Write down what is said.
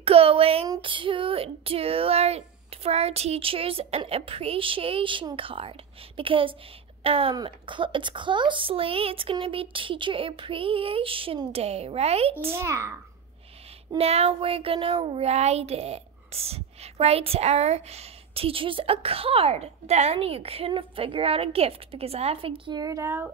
Going to do for our teachers an appreciation card because it's going to be Teacher Appreciation Day, right? Yeah. Now we're going to write it. Write our teachers a card. Then you can figure out a gift because I figured out.